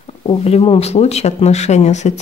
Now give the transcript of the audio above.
В любом случае отношения с